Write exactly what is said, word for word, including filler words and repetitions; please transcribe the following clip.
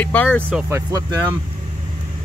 Bars, so if I flip them,